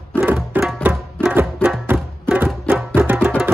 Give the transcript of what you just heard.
(no speech)